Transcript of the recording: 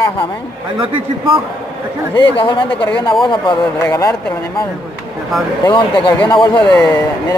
Caja, men. Ay, no te chispó. Sí, casualmente cargué una bolsa para regalarte el animal. Te cargué una bolsa de, mira.